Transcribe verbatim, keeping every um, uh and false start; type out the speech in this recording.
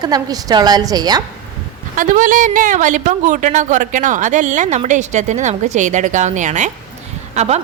നമുക്ക് ഇഷ്ടമുള്ള ചെയ്യാം. അതുപോലെ തന്നെ വലിപ്പം കൂട്ടണോ കുറയ്ക്കണോ അതെല്ലാം നമ്മുടെ ഇഷ്ടത്തിന് നമുക്ക് ചെയ്തെടുക്കാവുന്നതാണ്. അപ്പം.